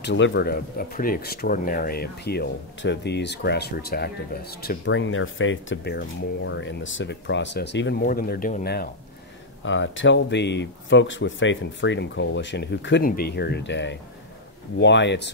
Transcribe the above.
Delivered a pretty extraordinary appeal to these grassroots activists to bring their faith to bear more in the civic process, even more than they're doing now. Tell the folks with Faith and Freedom Coalition who couldn't be here today why it's